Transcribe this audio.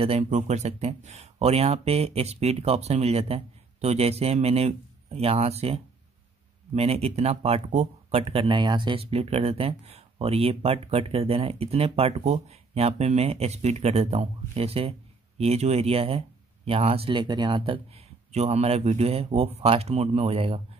ज़्यादा इम्प्रूव कर सकते हैं। और यहाँ पे स्पीड का ऑप्शन मिल जाता है। तो जैसे मैंने यहाँ से इतना पार्ट को कट करना है, यहाँ से स्प्लिट कर देते हैं और ये पार्ट कट कर देना है। इतने पार्ट को यहाँ पे मैं स्पीड कर देता हूँ। जैसे ये जो एरिया है यहाँ से लेकर यहाँ तक जो हमारा वीडियो है वो फास्ट मोड में हो जाएगा।